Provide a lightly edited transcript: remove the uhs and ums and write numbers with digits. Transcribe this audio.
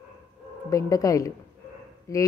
బెండకాయలు.